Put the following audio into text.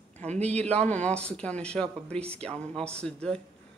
Om ni gillar ananas så kan ni köpa Brisk ananascider.